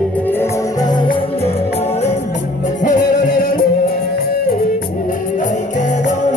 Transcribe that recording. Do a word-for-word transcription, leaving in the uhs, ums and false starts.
Que voy vagando por el mundo. Ahí quedó.